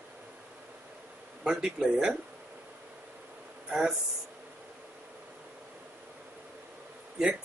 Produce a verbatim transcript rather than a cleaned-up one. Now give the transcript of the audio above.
Multiplier as x.